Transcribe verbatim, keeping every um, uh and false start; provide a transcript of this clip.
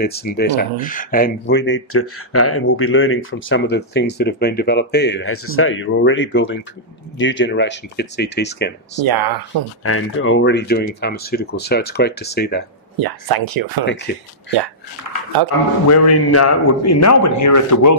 Medicine better, mm-hmm. and we need to, uh, and we'll be learning from some of the things that have been developed there. As I say, you're already building new generation P E T C T scanners. Yeah. And already doing pharmaceuticals, so it's great to see that. Yeah, thank you. Thank you. Yeah. Okay. Um, we're in, uh, we're in Melbourne here at the World